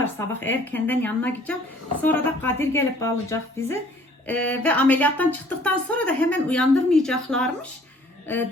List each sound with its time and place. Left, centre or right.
0.0 s speech: centre